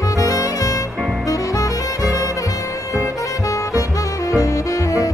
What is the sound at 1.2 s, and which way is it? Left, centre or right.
Music, left.